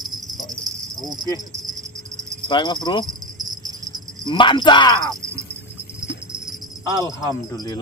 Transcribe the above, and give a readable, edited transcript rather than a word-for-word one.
Oke. Strike Mas Bro. Mantap. Alhamdulillah.